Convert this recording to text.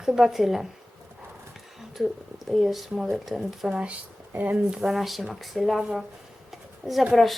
Chyba tyle. Tu jest model ten 12, M12 Maxi Lava. Zapraszam.